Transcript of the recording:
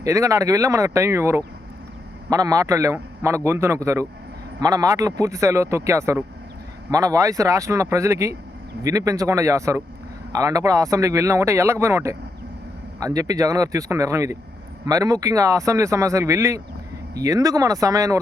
ఎందుకంటే అక్కడికి వెళ్ళినా మనకు టైం ఇవ్వరు, మనం మాట్లాడలేము, మన గొంతు నొక్కుతారు, మన మాటలు పూర్తి స్థాయిలో తొక్కేస్తారు, మన వాయిస్ రాష్ట్రంలో ఉన్న ప్రజలకి వినిపించకుండా చేస్తారు. అలాంటప్పుడు ఆ అసెంబ్లీకి వెళ్ళినా ఒకటే, వెళ్ళకపోయినా ఒకటే అని చెప్పి జగన్ గారు తీసుకున్న నిర్ణయం ఇది. మరి ముఖ్యంగా ఆ అసెంబ్లీ సమస్యలు వెళ్ళి ఎందుకు మన సమయాన్ని